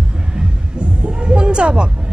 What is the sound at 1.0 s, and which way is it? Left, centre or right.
Speech, right.